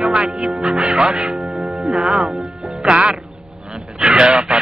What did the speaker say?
Meu marido. Quatro? Não, o carro. Ah, pensei que era.